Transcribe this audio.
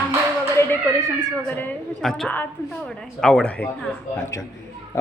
रांगोळी वगैरे, डेकोरेशन्स वगैरे ह्याची मला अत्यंत आवड आहे. आवड आहे. अच्छा.